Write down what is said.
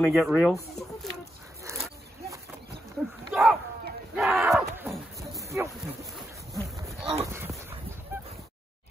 To get real?